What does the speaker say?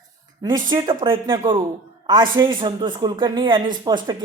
निश्चित प्रयत्न करू, असेही संतोष कुलकर्णी यांनी स्पष्ट केले.